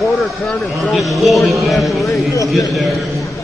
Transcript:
Quarter turn and throws forward the referee. Get there.